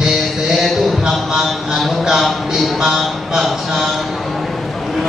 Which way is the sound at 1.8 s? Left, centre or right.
Centre.